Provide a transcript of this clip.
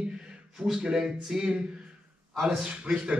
Fußgelenk, Zehen, alles spricht.